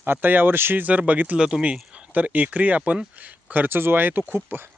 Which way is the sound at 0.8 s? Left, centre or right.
Right.